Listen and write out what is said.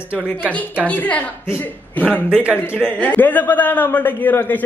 എന്തേ കളിക്കണേ? അപ്പൊ അതാണ് നമ്മളുടെ ഗിയറൊക്കെ.